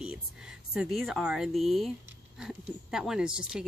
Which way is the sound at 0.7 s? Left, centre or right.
Centre.